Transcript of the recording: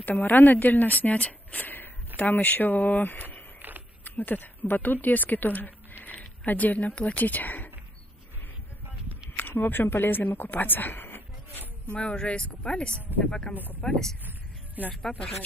Катамаран отдельно снять. Там еще этот батут детский тоже отдельно платить. В общем, полезли мы купаться. Мы уже искупались, но пока мы купались, наш папа жарит.